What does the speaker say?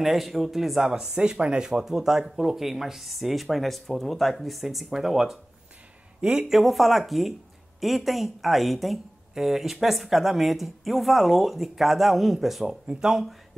Eu utilizava 6 painéis fotovoltaicos, coloquei mais 6 painéis fotovoltaicos de 150 watts. E eu vou falar aqui item a item, especificadamente, e o valor de cada um, pessoal. Então,